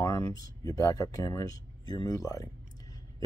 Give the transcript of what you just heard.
Alarms, your backup cameras, your mood lighting.